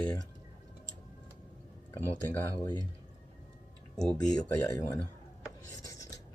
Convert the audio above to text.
Kamuting kahoy, ubi o kaya yung ano.